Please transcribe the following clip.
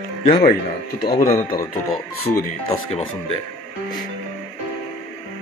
やばいな。ちょっと危なかったらちょっとすぐに助けますんで。